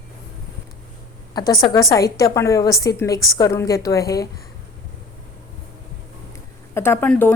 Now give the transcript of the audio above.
आता सगळं साहित्य आपण व्यवस्थित मिक्स करून घेतो आहे. आता आपण 2